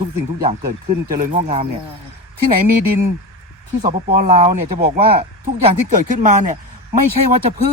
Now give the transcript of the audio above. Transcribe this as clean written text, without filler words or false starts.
ทุกสิ่งทุกอย่างเกิดขึ้นเจริญงอกงามเนี่ย ที่ไหนมีดินที่สปปลาวเนี่ยจะบอกว่าทุกอย่างที่เกิดขึ้นมาเนี่ยไม่ใช่วัชพืช